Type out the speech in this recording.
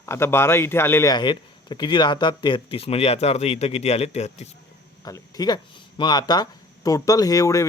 आता 12 इथे आलेले आहेत, तर किती राहतात? 33. म्हणजे याचा अर्थ इथं किती आले? 33 आले. ठीक आहे. मग आता टोटल हे एवढे.